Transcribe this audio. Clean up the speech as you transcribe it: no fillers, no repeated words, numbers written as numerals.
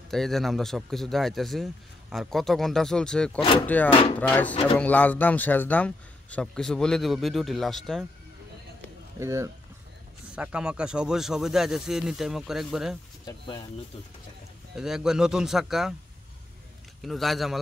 তাই এই যে আমরা সব কিছু দেখাইতেছি, আর কত ঘন্টা চলছে, কত টিয়া প্রাইস এবং লাস্ট দাম শেষ দাম সব কিছু বলে দিব ভিডিওটি লাস্টে। এই যে চাকা মাকা সবই সবই দেখাইতেছি এনি টাইম করে একবারে। নতুন চাকা, এই যে একবার নতুন চাকা, কিন্তু যায় জামালা।